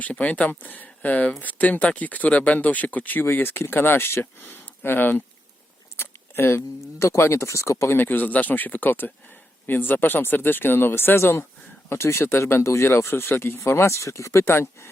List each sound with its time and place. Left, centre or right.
0.0 s speech: left
3.2 s speech: left
6.0 s keys jangling: left
6.8 s speech: left
7.2 s speech: left
7.9 s speech: left
12.9 s speech: left
13.7 s speech: left